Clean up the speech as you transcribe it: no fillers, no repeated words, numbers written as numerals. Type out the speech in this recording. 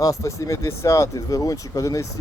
На 170 двигунчик 1,7.